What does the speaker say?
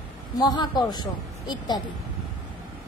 মহাকর্ষ ইত্যাদি।